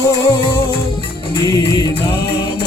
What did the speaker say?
నీ నామ.